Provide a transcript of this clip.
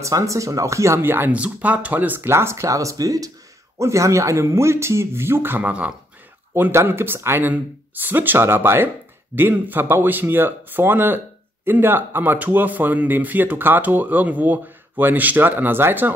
20 und auch hier haben wir ein super tolles, glasklares Bild und wir haben hier eine Multiview-Kamera. Und dann gibt es einen Switcher dabei, den verbaue ich mir vorne in der Armatur von dem Fiat Ducato irgendwo, wo er nicht stört, an der Seite.